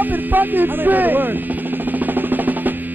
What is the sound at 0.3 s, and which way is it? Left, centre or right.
Speech, right.